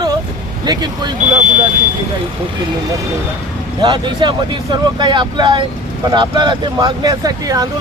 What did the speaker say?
लेकिन कोई बुला बुला के देगा, ठोकर में मत लेना. ह्या देशामध्ये सर्व काही आपलं आहे, पण आपल्याला ते मागण्यासाठी आंदोलन.